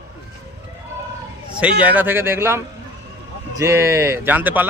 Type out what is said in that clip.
সেই জায়গা থেকে দেখলাম যে জানতে পারলাম।